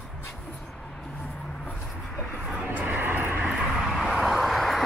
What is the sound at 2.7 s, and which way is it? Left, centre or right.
Vehicle, right.